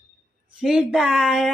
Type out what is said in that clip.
Sita.